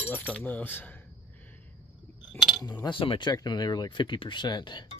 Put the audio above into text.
Left on those. Last time I checked them, they were like 50%.